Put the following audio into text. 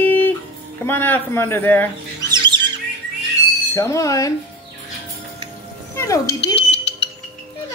Come on out from under there. Come on. Hello, baby.